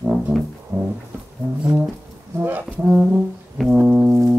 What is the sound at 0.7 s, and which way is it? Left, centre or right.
Music, right.